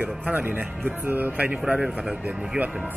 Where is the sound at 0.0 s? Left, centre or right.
Right.